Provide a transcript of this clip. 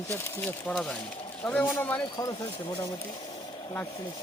হিসাব টিসাব করা যায়নি, তবে অনুমানিক খরচ হয়েছে মোটামুটি লাখ তিনেক।